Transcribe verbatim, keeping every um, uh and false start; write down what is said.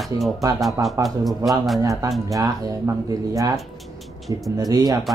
Kasih obat apa-apa suruh pulang, ternyata enggak ya, emang dilihat, dibeneri apa.